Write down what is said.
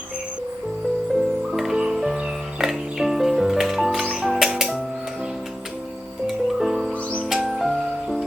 (no speech)